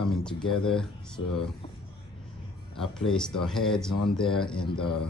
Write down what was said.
Coming together. So I placed the heads on there and the